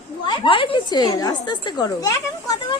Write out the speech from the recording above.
ভয় কিসের? আস্তে আস্তে করো। দেখ আমি কতবার।